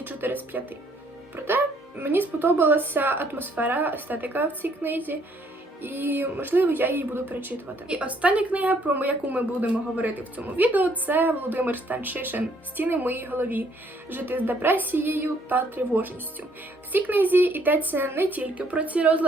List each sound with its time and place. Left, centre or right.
0.0 s a woman's voice: right
7.9 s a woman's voice: right
18.4 s speech: right